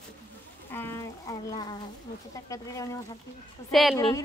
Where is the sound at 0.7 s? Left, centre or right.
Centre.